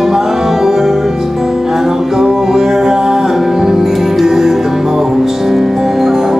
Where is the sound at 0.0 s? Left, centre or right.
Centre.